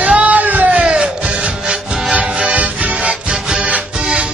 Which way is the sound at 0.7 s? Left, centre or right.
Right.